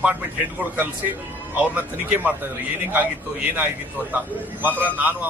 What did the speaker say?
Department ಹೆಡ್ಗಳು ಕಲಿಸಿ ಅವ್ರನ್ನ ತನಿಖೆ ಮಾಡ್ತಾ ಇದ್ದಾರೆ, ಏನಕ್ಕಾಗಿತ್ತು, ಏನಾಗಿತ್ತು ಅಂತ. ಮಾತ್ರ ನಾನು.